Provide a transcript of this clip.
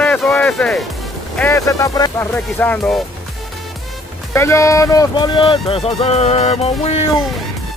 Preso ese. Ese está preso. Están requisando. Que ya nos valientes hacemos wiu.